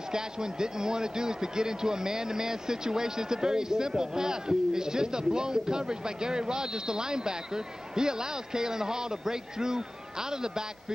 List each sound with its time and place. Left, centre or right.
0.1 s speech: centre